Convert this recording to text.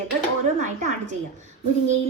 ഓരോന്നായിട്ട് ആഡ് ചെയ്യാം. മുരിങ്ങയില.